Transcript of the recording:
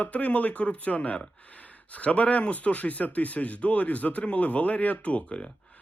Затримали корупціонера. З хабарем у 160 тисяч доларів затримали Валерія Токаря.